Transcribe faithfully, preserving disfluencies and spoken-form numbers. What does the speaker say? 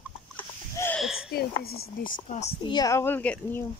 But still, this is disgusting. Yeah, I will get new.